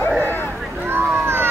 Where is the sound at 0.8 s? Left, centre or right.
Right.